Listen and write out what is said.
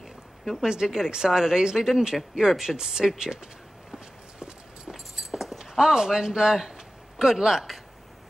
You always did get excited easily, didn't you? Europe should suit you. Oh, and good luck.